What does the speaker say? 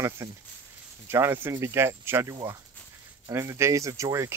Jonathan, and Jonathan begat Jaddua. And in the days of Joiakim,